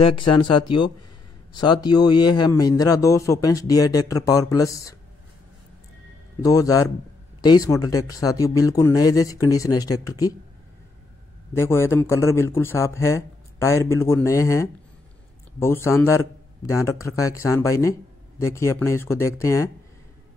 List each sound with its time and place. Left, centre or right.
0.0 s a man's voice: centre
6.4 s a man's voice: centre
11.5 s a man's voice: centre